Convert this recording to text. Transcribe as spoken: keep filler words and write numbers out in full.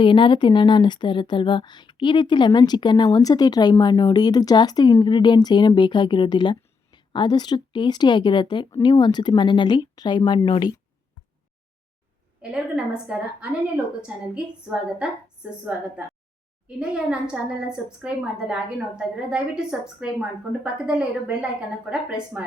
ಏನಾರು ತಿನ್ನೋಣ ಅನ್ನಿಸ್ತಾ ಇರುತ್ತಲ್ವ? ಈ ರೀತಿ ಲೆಮನ್ ಚಿಕನ್ನ ಒಂದ್ಸತಿ ಟ್ರೈ ಮಾಡಿ ನೋಡಿ. ಇದಕ್ಕೆ ಜಾಸ್ತಿ ಇಂಗ್ರೀಡಿಯೆಂಟ್ಸ್ ಏನೂ ಬೇಕಾಗಿರೋದಿಲ್ಲ, ಆದಷ್ಟು ಟೇಸ್ಟಿಯಾಗಿರುತ್ತೆ. ನೀವು ಒಂದ್ಸತಿ ಮನೆಯಲ್ಲಿ ಟ್ರೈ ಮಾಡಿ ನೋಡಿ. ಎಲ್ಲರಿಗೂ ನಮಸ್ಕಾರ. ಅನನ್ಯ ಲೋಕ ಚಾನಲ್ಗೆ ಸ್ವಾಗತ ಸುಸ್ವಾಗತ. ಇನ್ನೂ ಯಾರು ನನ್ನ ಚಾನಲ್ನ ಸಬ್ಸ್ಕ್ರೈಬ್ ಮಾಡ್ದಲೆ ಹಾಗೆ ನೋಡ್ತಾ ಇದ್ದಾರೆ, ದಯವಿಟ್ಟು ಸಬ್ಸ್ಕ್ರೈಬ್ ಮಾಡಿಕೊಂಡು ಪಕ್ಕದಲ್ಲೇ ಇರೋ ಬೆಲ್ ಐಕನ್ನ ಕೂಡ ಪ್ರೆಸ್ ಮಾಡಿ.